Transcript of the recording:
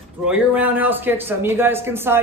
Throw your roundhouse kick. Some of you guys can side.